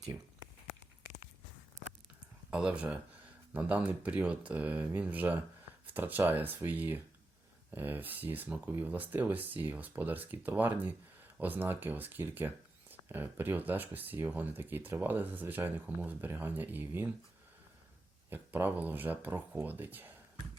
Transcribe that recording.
Але вже на даний період він вже втрачає свої всі смакові властивості і господарські товарні ознаки, оскільки період лежкості його не такий тривалий за звичайних умов зберігання, і він, як правило, вже проходить.